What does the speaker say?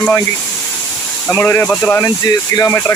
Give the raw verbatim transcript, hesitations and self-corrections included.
കാണണമെങ്കിൽ നമ്മളൊരു പത്ത് പതിനഞ്ച് കിലോമീറ്റർ.